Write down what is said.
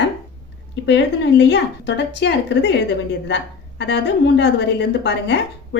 இப்போ எழுதணும் இல்லையா? தொடர்ச்சியா இருக்கிறது எழுத வேண்டியதுதான். அதாவது மூன்றாவது வரியிலிருந்து பாருங்க.